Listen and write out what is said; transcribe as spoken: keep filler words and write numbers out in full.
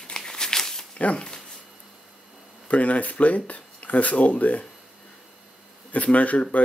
Yeah, pretty nice plate. Has all the, it's measured by.